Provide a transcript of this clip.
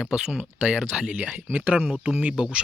पासून तयार झालेली आहे. मित्रांनो, तुम्ही बघू शकता.